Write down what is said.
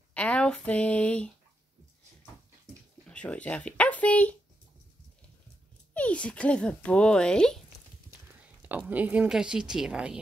Alfie. I'm sure it's Alfie. Alfie! He's a clever boy. Oh, you're going to go see Tia, are you?